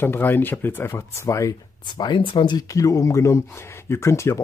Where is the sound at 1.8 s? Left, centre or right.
Left.